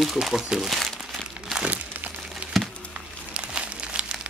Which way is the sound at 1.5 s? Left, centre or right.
Right.